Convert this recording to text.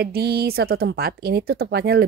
Di suatu tempat, ini tuh tempatnya.